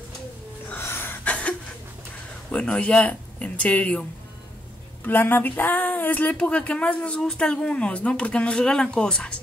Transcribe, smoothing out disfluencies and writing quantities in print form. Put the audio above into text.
Bueno, ya, en serio. La Navidad es la época que más nos gusta a algunos, ¿no? Porque nos regalan cosas.